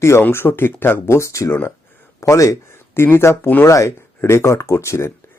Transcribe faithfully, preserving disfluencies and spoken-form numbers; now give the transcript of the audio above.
অংশ ঠিকঠাক বসছিল না, ফলে তিনি তা পুনরায় রেকর্ড করছিলেন।